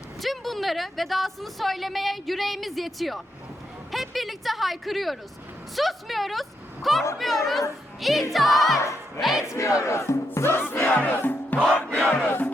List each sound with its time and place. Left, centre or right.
0.2 s a woman's voice: centre
8.8 s crowd: left
9.6 s battle cry: left
10.9 s music: left
11.5 s crowd: centre